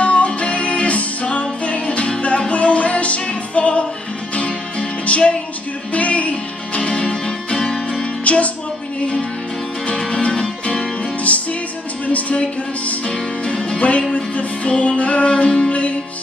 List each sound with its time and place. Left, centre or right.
0.0 s music: left
5.9 s music: left
7.5 s music: centre
8.2 s music: left
10.1 s music: left
10.4 s music: centre
11.3 s music: left
13.5 s music: left
15.2 s music: left